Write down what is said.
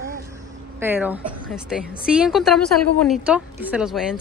Pero, sí encontramos algo bonito. Se los voy a enseñar.